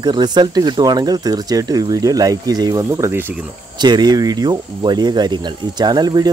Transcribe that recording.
Result കിട്ടുവാണെങ്കിൽ തീർച്ചയായിട്ടും ഈ വീഡിയോ ലൈക്ക് ചെയ്യുമെന്ന് പ്രതീക്ഷിക്കുന്നു. ചെറിയ വീഡിയോ, വലിയ കാര്യങ്ങൾ. ഈ ചാനൽ വീഡിയോ.